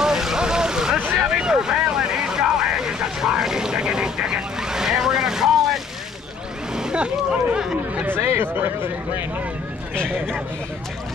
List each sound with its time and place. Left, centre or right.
0.0 s boat: centre
1.1 s vehicle: right
6.7 s a sound: centre
8.1 s speech: right